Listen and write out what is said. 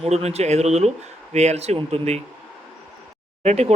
3 నుంచి 5 రోజులు వేయాల్సి ఉంటుంది. అరటి.